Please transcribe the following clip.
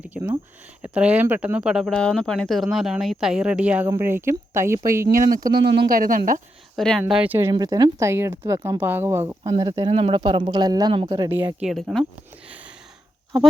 ഇരിക്കുന്നു. എത്രയും പെട്ടെന്ന് പടപടാന്ന് പണി തീർന്നാലാണ് ഈ തൈ റെഡിയാകുമ്പോഴേക്കും. തൈ ഇപ്പോൾ ഇങ്ങനെ നിൽക്കുന്നതെന്നൊന്നും കരുതണ്ട, ഒരു രണ്ടാഴ്ച കഴിയുമ്പോഴത്തേനും തൈ എടുത്ത് വെക്കാൻ പാകമാകും. അന്നേരത്തേനും നമ്മുടെ പറമ്പുകളെല്ലാം നമുക്ക് റെഡിയാക്കി എടുക്കണം. അപ്പോൾ.